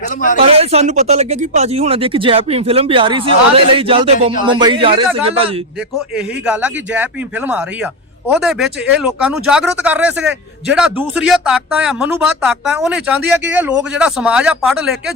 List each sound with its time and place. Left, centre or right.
0.5 s speech: right
6.1 s speech: centre